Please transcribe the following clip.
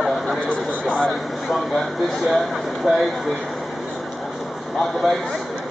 Stronger this year, Page with Michael Bates.